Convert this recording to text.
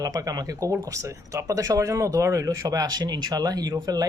আল্লাহ পাক আমাকে কবুল করছে। তো আপনাদের সবার জন্য দোয়া রইল, সবাই আসেন ইনশাআল্লাহ। ইউরোপের লাইফ।